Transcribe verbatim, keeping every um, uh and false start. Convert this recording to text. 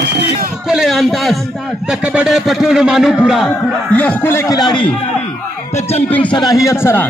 ښکلی انداز د کبډۍ په ټولو معنو پوره یو ښکلی کھلاړي د جمپینګ صلاحیت سره.